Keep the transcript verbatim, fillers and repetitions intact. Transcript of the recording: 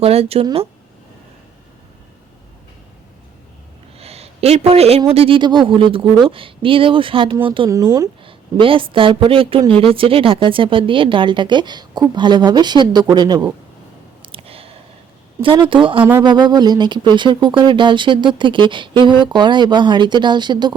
করার জন্য। এরপরে এর মধ্যে দিয়ে দেবো হলুদ গুঁড়ো, দিয়ে দেবো স্বাদ মতো নুন। ব্যাস, তারপরে একটু নেড়ে চেড়ে ঢাকা চাপা দিয়ে ডালটাকে খুব ভালোভাবে সেদ্ধ করে নেব। জানো তো, আমার বাবা বলে নাকি প্রেশার কুকারে ডাল সেদ্ধর থেকে এভাবে কড়াই বা হাঁড়িতে ডাল সেদ্ধ।